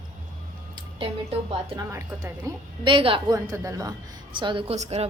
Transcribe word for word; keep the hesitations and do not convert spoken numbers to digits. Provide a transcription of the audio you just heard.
Tomato ಬಾತನ್ನ ಮಾಡ್ಕೋತಾ ಇದ್ದೀನಿ. ಬೇಗ ಆಗುವಂಥದ್ದಲ್ವಾ, ಸೊ ಅದಕ್ಕೋಸ್ಕರ.